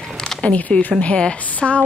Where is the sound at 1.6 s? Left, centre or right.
Centre.